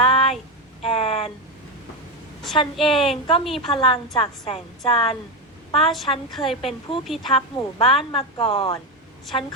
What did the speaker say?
ได้ แอน ฉันเองก็มีพลังจากแสงจันทร์ ป้าฉันเคยเป็นผู้พิทักษ์หมู่บ้านมาก่อน ฉัน